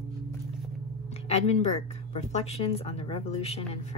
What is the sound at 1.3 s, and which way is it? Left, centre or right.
Speech, centre.